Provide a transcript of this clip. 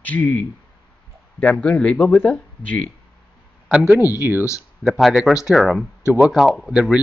G. That I'm going to label with a G. I'm going to use the Pythagoras theorem to work out the